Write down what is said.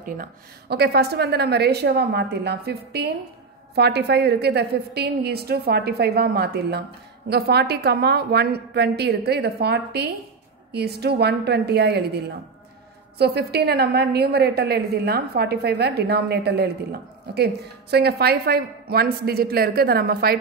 அப்படின்னா. Okay, first வந்து நம்ம ரேஷியோவாக மாற்றிடலாம். 15 45 இருக்குது, இதை 15:45ஆக மாற்றிடலாம். இங்கே 40, 120 இருக்குது, இதை 40:120ஆக எழுதிடலாம். ஸோ 15ஐ நம்ம நியூமரேட்டரில் எழுதிடலாம், 45ஐ டினாமினேட்டரில் எழுதிடலாம். ஓகே, ஸோ இங்கே 5 5 ஒன்ஸ் டிஜிட்டில் இருக்குது, இதை நம்ம 5.